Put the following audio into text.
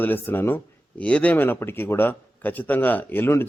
వదిలేస్తున్నాను. ఏదేమైనప్పటికీ కూడా ఖచ్చితంగా ఎల్లుండి.